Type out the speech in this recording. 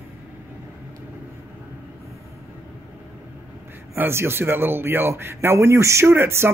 As you'll see that little yellow. Now, when you shoot at something,